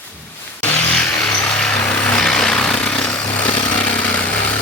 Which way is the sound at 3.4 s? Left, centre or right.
Left.